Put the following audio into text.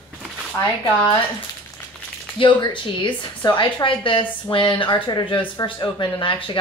I got yogurt cheese. So I tried this when our Trader Joe's first opened, and I actually